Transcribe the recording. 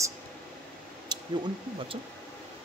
Hier unten, warte.